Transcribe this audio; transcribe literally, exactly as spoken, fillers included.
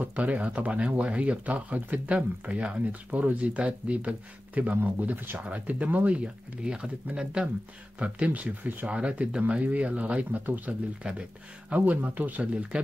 طريقها طبعا هو هي بتاخد في الدم، فيعني السبوروزيتات دي بتبقى موجودة في الشعيرات الدموية اللي هي خدت من الدم، فبتمشي في الشعيرات الدموية لغاية ما توصل للكبد. أول ما توصل للكبد.